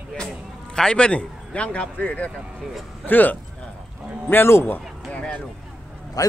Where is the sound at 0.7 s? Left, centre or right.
Centre; by 3.3 s left.